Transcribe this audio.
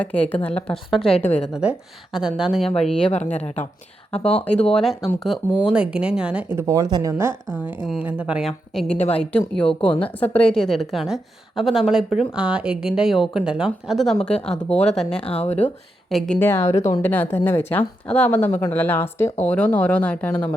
Cake നല്ല perfect ആയിട്ട് വരുന്നത്. അതെന്താണെന്ന് ഞാൻ വഴിയേ പറഞ്ഞുതരാം കേട്ടോ. അപ്പോൾ ഇതുപോലെ നമുക്ക് 3 എഗ്ഗിനെ ഞാൻ ഇതുപോലെ തന്നെ ഒന്ന് എന്താ പറയുക, എഗ്ഗിന്റെ വൈറ്റും യോക്കും ഒന്ന് സെപ്പറേറ്റ് ചെയ്തെടുക്കുകയാണ്. അപ്പോൾ നമ്മളെപ്പോഴും ആ എഗ്ഗിന്റെ യോക്കുണ്ടല്ലോ, അത് നമുക്ക് അതുപോലെ തന്നെ ആ ഒരു എഗ്ഗിന്റെ ആ ഒരു തൊണ്ടിനകത്ത് തന്നെ വെച്ചാൽ അതാകുമ്പോൾ നമുക്കുണ്ടല്ലോ ലാസ്റ്റ് ഓരോന്നോരോന്നായിട്ടാണ് നമ്മൾ.